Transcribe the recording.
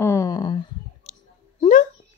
No.